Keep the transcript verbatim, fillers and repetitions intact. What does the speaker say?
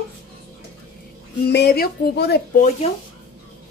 Medio cubo de pollo.